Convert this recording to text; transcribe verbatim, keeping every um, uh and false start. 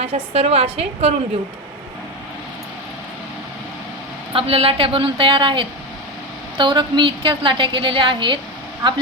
अशा सर्व असे करून घेऊ. आपल्या लाट्या बनवून तयार आहेत. तवरक मी इतक्याच लाट्या केलेल्या आहेत. आपल्या.